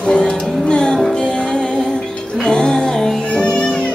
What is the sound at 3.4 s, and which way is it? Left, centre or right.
Music, left.